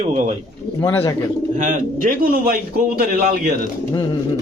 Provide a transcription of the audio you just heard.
ভাই। মনে ঝাঁকের। হ্যাঁ, যে কোনো ভাই কবুতরে লাল গিয়ারের। হুম হুম হুম।